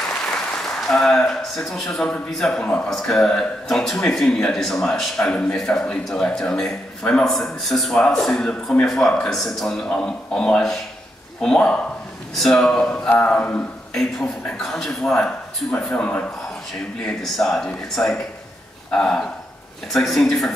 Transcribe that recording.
C'est une chose un peu bizarre pour moi parce que dans tous mes films, il y a des hommages à mes favoris directeurs, mais vraiment, ce soir, c'est la première fois que c'est un hommage pour moi. So, et quand je vois tous mes films, I'm like, oh, j'ai oublié de ça. It's like seeing different.